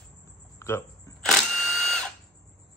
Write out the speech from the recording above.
Go.